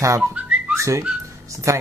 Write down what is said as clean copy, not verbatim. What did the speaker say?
Tab 2. So thanks.